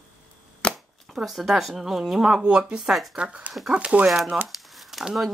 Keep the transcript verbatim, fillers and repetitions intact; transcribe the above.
Просто даже, ну, не могу описать, как, какое оно. Оно.